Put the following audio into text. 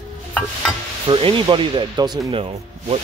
For anybody that doesn't know what